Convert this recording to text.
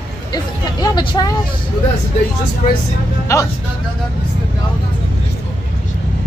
You have a trash? No, that's it. There you just press it. Oh. That down.